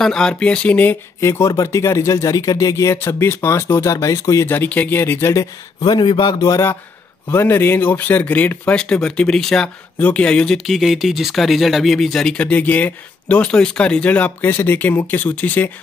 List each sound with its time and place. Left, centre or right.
0.0 s speech: centre
1.2 s speech: left
3.0 s speech: left
4.6 s speech: left
7.2 s speech: left
8.7 s speech: centre
9.9 s speech: left
10.7 s speech: centre
12.4 s speech: left